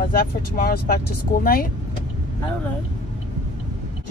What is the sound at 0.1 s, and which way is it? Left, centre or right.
Speech, left.